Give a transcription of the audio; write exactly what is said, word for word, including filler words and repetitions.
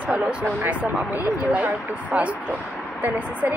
Allows only some amount of the light You have to fill pass through. The necessary.